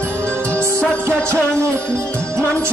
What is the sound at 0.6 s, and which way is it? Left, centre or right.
Music, right.